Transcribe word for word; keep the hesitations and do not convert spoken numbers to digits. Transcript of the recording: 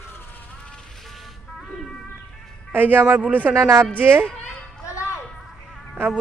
এই যে আমার বুলুসোনা নামছে।